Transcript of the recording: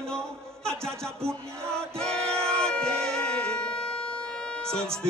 No, a Jah Jah put me out there, out there. Sounds.